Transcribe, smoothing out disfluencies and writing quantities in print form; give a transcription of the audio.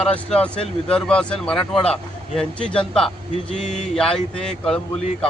महाराष्ट्र असेल, विदर्भ असेल, मराठवाडा यांची जनता ही जी या इथे कळंबोली.